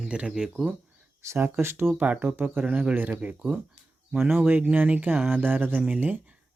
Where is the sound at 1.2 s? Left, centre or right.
Right.